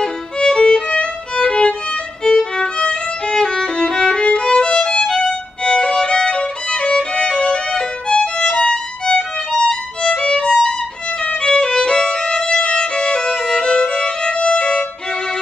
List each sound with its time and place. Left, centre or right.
0.0 s music: left
2.2 s violin: left
5.0 s violin: left
10.4 s violin: left